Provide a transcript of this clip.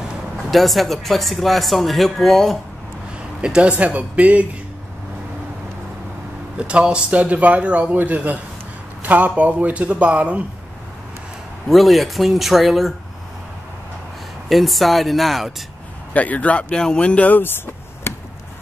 It does have the plexiglass on the hip wall. It does have the tall stud divider all the way to the top, all the way to the bottom. Really a clean trailer inside and out. Got your drop down windows.